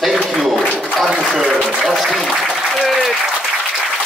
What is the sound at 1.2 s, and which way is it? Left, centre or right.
Speech, centre.